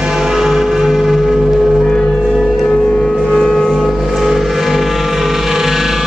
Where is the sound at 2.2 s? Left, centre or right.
Centre.